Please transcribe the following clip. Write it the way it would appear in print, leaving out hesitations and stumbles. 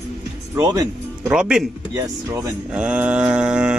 Robin. Robin? Yes, Robin.